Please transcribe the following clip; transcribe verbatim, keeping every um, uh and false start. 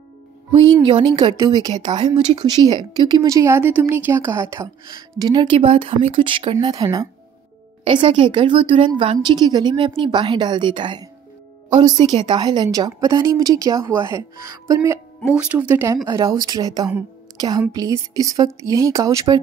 हुईंग yawning करते हुए कहता है, मुझे खुशी है क्योंकि मुझे याद है तुमने क्या कहा था, डिनर के बाद हमें कुछ करना था ना। ऐसा कहकर वो तुरंत वांगजी के गले में अपनी बाहें डाल देता है और उससे कहता है, लंजा पता नहीं मुझे क्या हुआ है पर मैं most of the time aroused रहता हूँ, क्या हम प्लीज़ इस वक्त यहीं काउच पर।